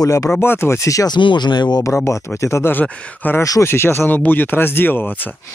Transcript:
Поле обрабатывать, сейчас можно его обрабатывать. Это даже хорошо, сейчас оно будет разделываться.